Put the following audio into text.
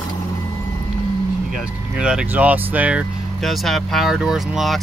You guys can hear that exhaust there. It does have power doors and locks.